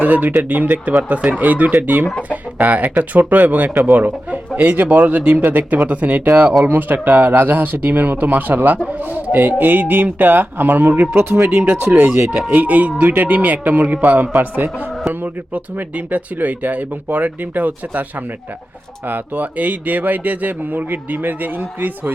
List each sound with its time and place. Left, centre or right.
0.0 s speech: right
11.2 s speech: right
11.6 s speech: right
19.0 s speech: right